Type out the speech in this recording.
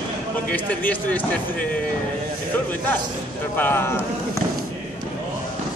Porque este es diestro y este es zurdo y tal. Pero para...